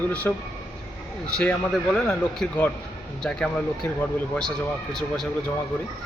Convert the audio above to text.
এগুলো সব সে আমাদের বলে না লক্ষ্মীর ঘট, যাকে আমরা লক্ষ্মীর ঘট বলি, পয়সা জমা, খুচরো পয়সাগুলো জমা করি।